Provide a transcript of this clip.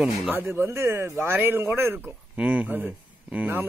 அது வந்து வரையிலும் கூட இருக்கும். அது நாம.